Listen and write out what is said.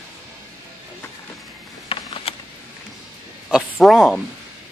A Fromm.